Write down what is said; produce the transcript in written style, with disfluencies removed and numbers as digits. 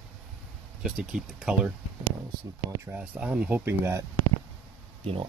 Just to keep the color, some contrast. I'm hoping that, you know,